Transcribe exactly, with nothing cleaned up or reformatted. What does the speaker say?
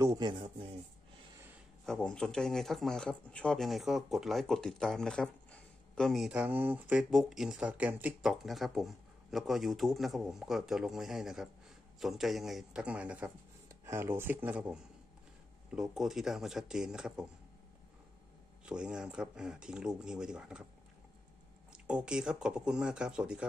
รูปเนี่ยนะครับนี่ ครับผมสนใจยังไงทักมาครับ ชอบยังไงก็กดไลค์กดติดตามนะครับ ก็มีทั้ง Facebook Instagram TikTok นะครับผม แล้วก็ YouTube นะครับผมก็จะลงไว้ให้นะครับ สนใจยังไงทักมานะครับ Halo Six นะครับผม โลโก้ที่ได้มาชัดเจนนะครับผม สวยงามครับอ่าทิ้งรูปนี้ไว้ดีกว่านะครับ โอเคครับ ขอบพระคุณมากครับ สวัสดีครับ